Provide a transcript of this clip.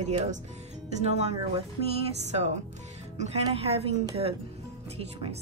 Videos is no longer with me, so I'm kind of having to teach myself.